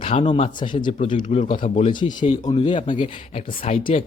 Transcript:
ধান ও মাছ চাষের যে প্রজেক্টগুলোর কথা বলেছি সেই অনুযায়ী আপনাকে একটা সাইটে